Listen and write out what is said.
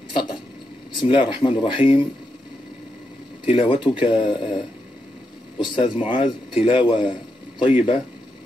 تفضل. بسم الله الرحمن الرحيم. تلاوتك أستاذ معاذ تلاوة طيبة.